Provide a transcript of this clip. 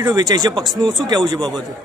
વેચાય છે પક્ષનું, શું કહેવું છે બાબતે?